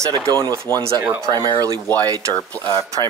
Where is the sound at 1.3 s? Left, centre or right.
Right.